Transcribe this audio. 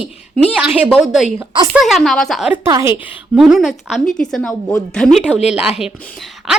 मी आहे बौद्ध असं ह्या नावाचा अर्थ आहे. म्हणूनच आम्ही तिचं नाव बौद्धमी ठेवलेलं आहे. आणि